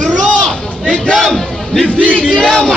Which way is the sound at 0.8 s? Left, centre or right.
Left.